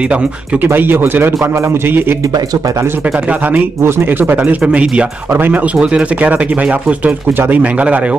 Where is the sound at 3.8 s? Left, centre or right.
Right.